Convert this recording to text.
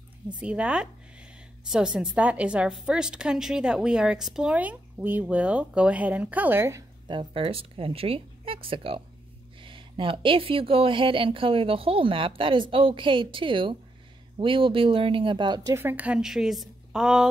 You see that? So since that is our first country that we are exploring, we will go ahead and color the first country, Mexico. Now, if you go ahead and color the whole map, that is okay too. We will be learning about different countries all